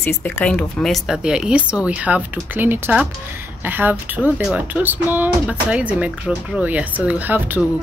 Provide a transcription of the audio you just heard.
This is the kind of mess that there is, so we have to clean it up. I have to, they were too small, but size may grow, yeah, so we'll have to.